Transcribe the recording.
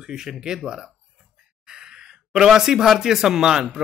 Association के द्वारा। प्रवासी भारतीय सम्मान।